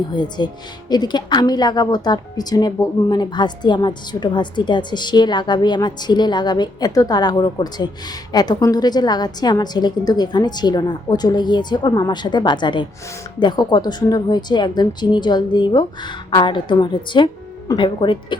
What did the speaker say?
হয়েছে। এদিকে আমি লাগাবো, তার পিছনে মানে ভাস্তি, আমার যে ছোটো ভাস্তিটা আছে সে লাগাবে, আমার ছেলে লাগাবে, এত তাড়াহুড়ো করছে। এতক্ষণ ধরে যে লাগাচ্ছে, আমার ছেলে কিন্তু এখানে ছিল না, ও চলে গিয়েছে ওর মামার সাথে বাজারে। দেখো কত সুন্দর হয়েছে, একদম চিনি জল দিব আর তোমার হচ্ছে ভাবে করে।